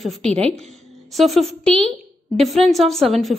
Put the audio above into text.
50, right? So 50 difference of 750.